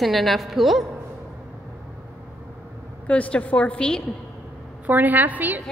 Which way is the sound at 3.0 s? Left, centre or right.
Centre.